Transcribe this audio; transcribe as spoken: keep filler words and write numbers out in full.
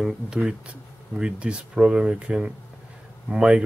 Do it with this program. You can migrate.